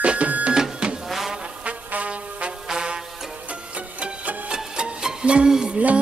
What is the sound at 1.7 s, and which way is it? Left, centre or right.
Music, right.